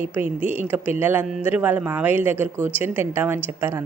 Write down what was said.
అయిపోయింది. ఇంకా పిల్లలందరూ వాళ్ళ మావయ్యల దగ్గర కూర్చొని తింటామని చెప్పారు.